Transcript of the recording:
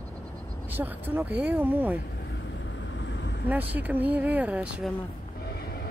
Die zag ik toen ook heel mooi. Nou zie ik hem hier weer zwemmen.